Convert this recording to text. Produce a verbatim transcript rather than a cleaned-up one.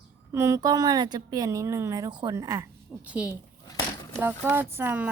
มุมกล้องมันอาจจะเปลี่ยนนิดนึงนะทุกคน อ่ะ โอเค แล้วก็จะมา